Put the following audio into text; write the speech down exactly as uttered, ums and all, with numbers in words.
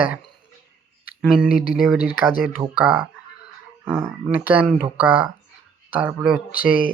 Mainly ডেলিভারির কাজে ঢোকা, মানে ক্যান ঢোকা, তারপরে হচ্ছে।